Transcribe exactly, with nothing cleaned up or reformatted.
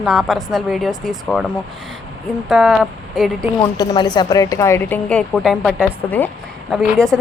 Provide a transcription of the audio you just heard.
నా personal videos తీసుకోవడము, ఇంత ఎడిటింగ్ ఉంటుంది మళ్ళీ సెపరేట్గా, ఎడిటింగే ఎక్కువ టైం పట్టేస్తుంది. నా వీడియోస్.